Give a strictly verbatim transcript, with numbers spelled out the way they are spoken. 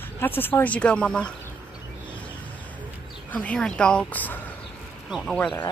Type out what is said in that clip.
That's as far as you go, Mama. I'm hearing dogs. I don't know where they're at.